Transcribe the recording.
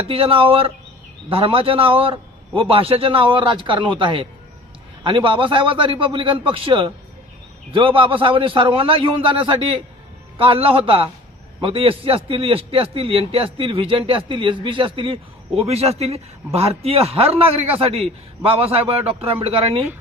जातीच्या नावावर, धर्माच्या नावावर व भाषेच्या नावावर राजकारण होत आहे. आणि बाबासाहेबाचा रिपब्लिकन पक्ष जो बाबासाहेबांनी सर्वांना घेऊन जाण्यासाठी काढला होता, मग ते SC असतील, ST असतील, NT असतील, VJNT असतील, SBC असतील, OBC असतील, भारतीय हर नागरिकासाठी बाबासाहेब डॉक्टर आंबेडकरांनी.